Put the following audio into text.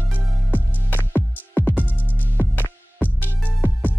(no speech)